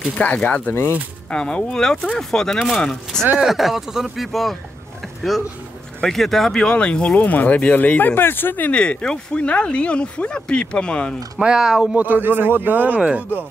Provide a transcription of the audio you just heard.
Que cagada também, hein? Ah, mas o Léo também é foda, né, mano? É, eu tava soltando pipa, ó. Eu... Aqui até a rabiola enrolou, mano. Rabiola. Mas deixa eu entender. Eu fui na linha, eu não fui na pipa, mano. Mas o motor do drone rodando, velho.